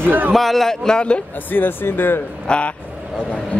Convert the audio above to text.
My light nale. I seen there. Ah.